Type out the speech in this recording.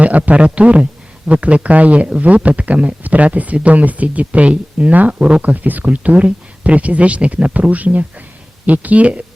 Апаратури викликає випадками втрати свідомості дітей на уроках фізкультури при фізичних напруженнях, які